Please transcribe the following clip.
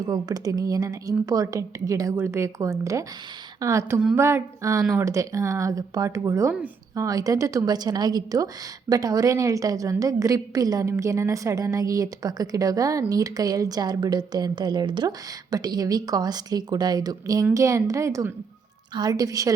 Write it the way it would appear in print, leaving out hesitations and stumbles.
ಹೋಗ್ಬಿಡ್ತೀನಿ. ಏನಾನ ಇಂಪಾರ್ಟೆಂಟ್ ಗಿಡಗಳು ಬೇಕು ಅಂದರೆ. ತುಂಬ ನೋಡಿದೆ ಪಾಟ್ಗಳು, ಇದಂತೂ ತುಂಬ ಚೆನ್ನಾಗಿತ್ತು. ಬಟ್ ಅವ್ರೇನು ಹೇಳ್ತಾಯಿದ್ರು ಅಂದರೆ, ಗ್ರಿಪ್ ಇಲ್ಲ ನಿಮ್ಗೆ, ಏನಾನ ಸಡನ್ನಾಗಿ ಎತ್ತಿ ಪಕ್ಕಕ್ಕಿಡೋವಾಗ ನೀರು ಕೈಯಲ್ಲಿ ಜಾರಿ ಬಿಡುತ್ತೆ ಅಂತ ಎಲ್ಲ ಹೇಳಿದ್ರು. But heavy costly ಕೂಡ ಇದು. ಹೆಂಗೆ ಅಂದರೆ ಇದು ಆರ್ಟಿಫಿಷಿಯಲ್.